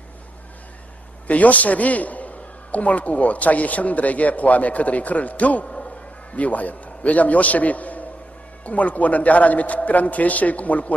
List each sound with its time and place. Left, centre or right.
1.2 s a man's voice: left